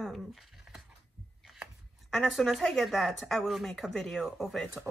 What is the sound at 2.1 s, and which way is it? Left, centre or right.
Speech, centre.